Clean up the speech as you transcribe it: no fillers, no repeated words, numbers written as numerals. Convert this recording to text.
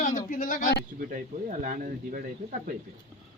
Distribute అయిపోయి ఆ land అనేది డివైడ్ అయిపోయి తక్కువ అయిపోయింది.